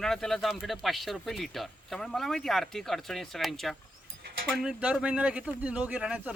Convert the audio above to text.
तेलाचं आमच्याकडे 500 रुपये लिटर. त्यामुळे मला माहिती आहे आर्थिक अडचणी आहेत सगळ्यांच्या, पण मी दर महिन्याला घेतो निरोगी राहण्याचं.